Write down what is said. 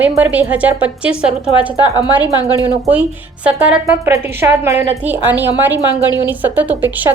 November 2025 શરૂ થવા છતાં અમારી માંગણીઓનો કોઈ સકારાત્મક પ્રતિસાદ મળ્યો નથી અને અમારી માંગણીઓની સતત ઉપેક્ષા.